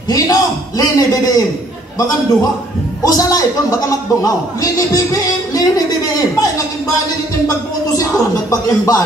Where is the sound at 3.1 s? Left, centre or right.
Left.